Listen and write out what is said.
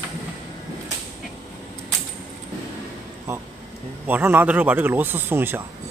好，往上拿的时候把这个螺丝松一下。